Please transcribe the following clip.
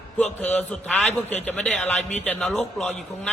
พวกเธอสุดท้ายพวกเธอจะไม่ได้อะไรมีแต่นรกรออยู่ข้างหน้า